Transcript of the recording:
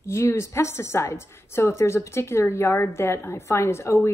use pesticides. So if there's a particular yard that I find is always